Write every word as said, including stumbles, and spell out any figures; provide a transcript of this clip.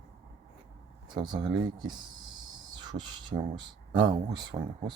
Це взагалі якісь щось з чимось. А, ось вони, ось.